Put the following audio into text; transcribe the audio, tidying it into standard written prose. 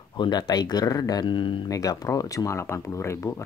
Honda Tiger dan Mega Pro cuma 80.000.